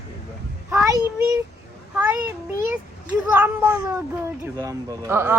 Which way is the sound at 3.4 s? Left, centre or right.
Centre.